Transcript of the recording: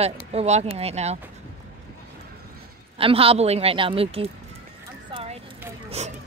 But we're walking right now. I'm hobbling right now, Mookie. I'm sorry, I didn't know you were.